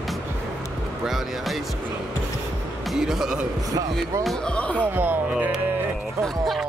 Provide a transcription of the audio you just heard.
The brownie and ice cream. Eat up. Bro. Come on, man. Come on.